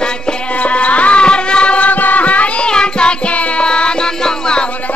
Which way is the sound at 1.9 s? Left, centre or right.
Left.